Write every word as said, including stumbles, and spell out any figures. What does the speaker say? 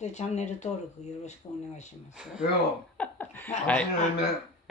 で、チャンネル登録よろしくお願いします。いや、はい。